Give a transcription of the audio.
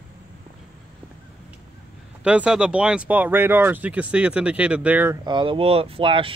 Does have the blind spot radar, as you can see it's indicated there. That will flash.